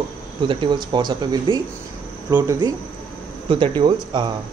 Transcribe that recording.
230 volts power supply will be flow to the 230 volts.